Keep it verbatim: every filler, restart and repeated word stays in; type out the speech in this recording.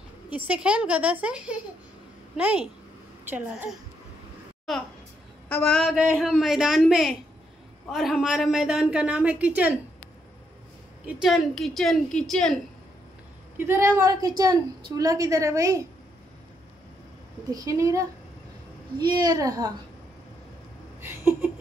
इससे खेल, गधा से नहीं, चला जा। अब आ गए हम मैदान में और हमारा मैदान का नाम है kitchen. Kitchen kitchen kitchen. किधर है हमारा किचन? चूल्हा किधर है भाई? दिख ही नहीं रहा। ये रहा।